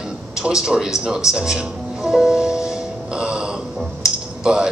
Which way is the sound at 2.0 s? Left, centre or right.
Centre.